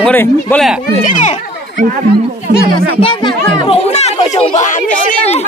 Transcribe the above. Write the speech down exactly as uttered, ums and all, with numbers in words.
Bole, bole.